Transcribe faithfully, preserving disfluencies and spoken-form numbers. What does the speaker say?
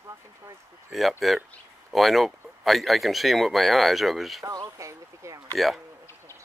Walking towards the tree. Yep, there. Oh, I know. I, I can see him with my eyes. I was. Oh, okay, with the camera. Yeah. With the camera.